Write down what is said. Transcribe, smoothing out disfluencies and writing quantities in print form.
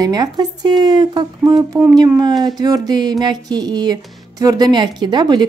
Мягкости, как мы помним, твердый, мягкий и твердо-мягкий, да, были.